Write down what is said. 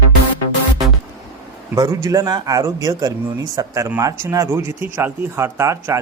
ભરૂચ જિલ્લાના આરોગ્ય કર્મીઓની 17 માર્ચના રોજથી ચાલતી હડતાળ.